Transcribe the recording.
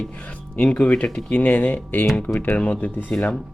ইনকিউবেটরটি কিনে এনে এই ইনকিউবেটরের মধ্যে দিছিলাম।